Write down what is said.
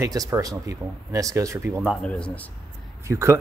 Take this personal, people, and this goes for people not in the business. If you couldn't